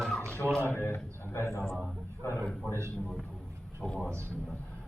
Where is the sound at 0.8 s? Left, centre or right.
Left.